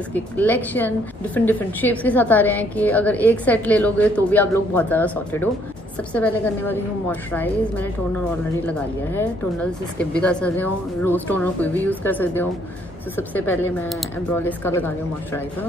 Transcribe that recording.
के collection different different shapes के साथ आ रहे हैं कि अगर एक सेट ले लोगे तो भी आप लोग बहुत ज़्यादा सॉर्टेड हो। सबसे पहले करने वाली हूँ मॉइस्चराइज। मैंने टोनर ऑलरेडी लगा लिया है, टोनर से स्किप भी कर सकते हो, रोज टोनर कोई भी यूज़ कर सकते हो। तो सबसे पहले मैं एम्ब्रोलिस का लगा रही हूँ मॉइस्चराइजर।